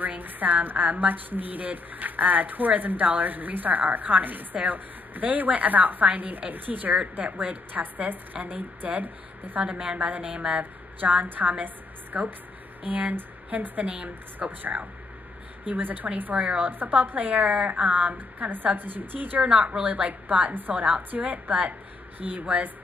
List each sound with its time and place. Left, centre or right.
0.0 s a woman's voice: right
9.6 s a woman's voice: right
10.6 s a woman's voice: right
16.3 s a woman's voice: right
16.6 s a woman's voice: right
17.4 s a woman's voice: right
18.1 s a woman's voice: right
19.4 s a woman's voice: right